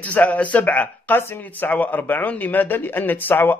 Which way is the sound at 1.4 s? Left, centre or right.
Left.